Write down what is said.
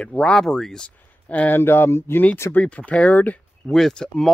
Robberies. And you need to be prepared with